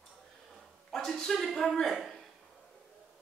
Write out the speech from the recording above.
Ɔkyekyere nnipa werɛ.